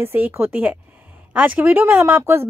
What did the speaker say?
से एक होती है। आज के वीडियो में हम आपको इस